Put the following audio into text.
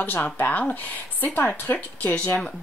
Que j'en parle. C'est un truc que j'aime.